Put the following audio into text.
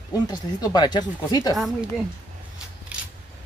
Un trastecito para echar sus cositas. Ah, muy bien.